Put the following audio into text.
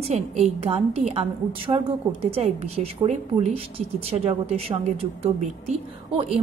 এই গানটি আমি উৎসর্গ করতে চাই বিশেষ করে পুলিশ, চিকিৎসা জগতের সঙ্গে যুক্ত ব্যক্তি ও।